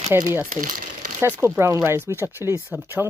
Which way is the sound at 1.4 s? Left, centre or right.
Right.